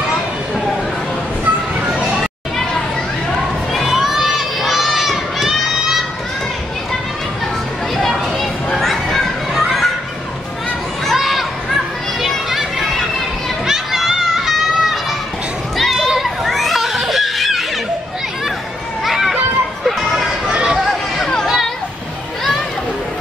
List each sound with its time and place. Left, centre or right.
3.9 s crowd: centre
8.7 s children playing: centre
11.1 s a sound: centre
12.2 s children playing: centre
15.8 s children playing: centre
19.0 s children playing: centre
20.4 s chatter: centre